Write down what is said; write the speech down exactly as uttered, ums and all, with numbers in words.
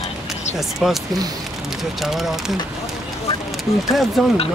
Ez spas dikim, ser çavar hatin. Hûn tev zanin.